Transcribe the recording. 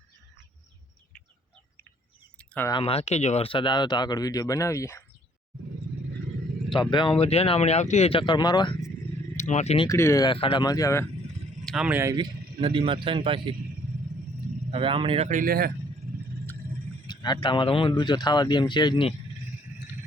હવે આમ હાંકીએ, જો વરસાદ આવે તો આગળ વિડીયો બનાવીએ. તો હવે બધી ને આમણી આવતી હોય ચક્કર મારવા, માંથી નીકળી ગયા ખાડામાંથી. હવે આમણી આવી નદીમાં થઈને પાછી હવે આમણી રખડી લે હે. આટલામાં તો હું દૂચો થવા દે એમ છે જ નહીં.